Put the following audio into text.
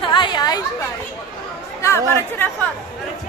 Ai, ai, pai. Tá, bora tirar foto. Bora tirar.